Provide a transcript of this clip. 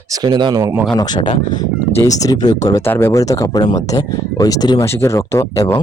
স্ক্রিনে দেওয়া মখা নকশাটা যে স্ত্রী প্রয়োগ করবে তার ব্যবহৃত কাপড়ের মধ্যে ওই স্ত্রীর মাসিকের রক্ত এবং।